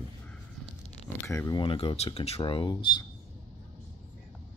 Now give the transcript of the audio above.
Okay, we want to go to controls.